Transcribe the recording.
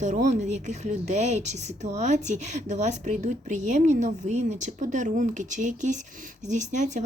Сторон, від яких людей чи ситуацій до вас прийдуть приємні новини, чи подарунки, чи якісь здійсняться.